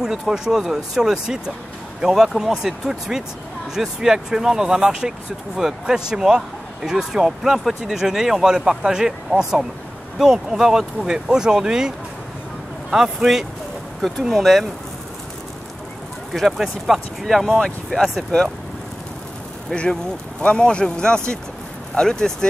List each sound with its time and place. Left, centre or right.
0.0 s speech: centre
12.9 s speech: centre
16.3 s speech: centre
17.6 s speech: centre
19.7 s speech: centre